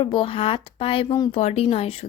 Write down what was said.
হাত, পা এবং বডি নয় শুধু।